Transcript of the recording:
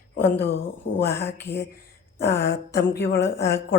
ಒಂದು ಹೂವು ಹಾಕಿ ತಂಬ್ಗೆ ಒಳಗೆ.